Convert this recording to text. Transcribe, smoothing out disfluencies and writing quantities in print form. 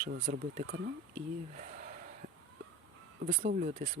Зробити канал і висловлювати свою.